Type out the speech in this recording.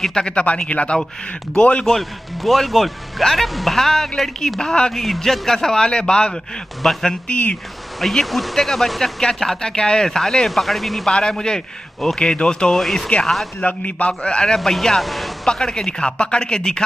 कितना कितना पानी खिलाता हूँ। गोल गोल गोल गोल। अरे भाग लड़की भाग, इज्जत का सवाल है, भाग। बसंती, ये कुत्ते का बच्चा क्या चाहता क्या है साले, पकड़ भी नहीं पा रहा है मुझे। ओके दोस्तों, इसके हाथ लग नहीं पा। अरे भैया पकड़ के दिखा, पकड़ के दिखा।